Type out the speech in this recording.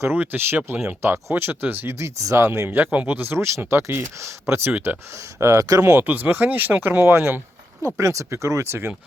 керуйте зчепленням так. Хочете, йдіть за ним. Як вам буде зручно, так і працюйте. Кермо тут з механічним кермуванням. Ну, в принципі, керується він.